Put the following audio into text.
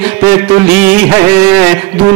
पे तुली है।